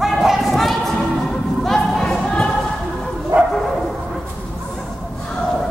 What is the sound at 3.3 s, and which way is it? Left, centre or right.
Bow-wow, right.